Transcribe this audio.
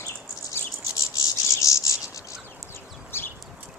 (no speech)